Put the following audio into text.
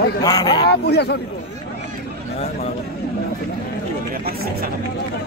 বঢ়িয়া।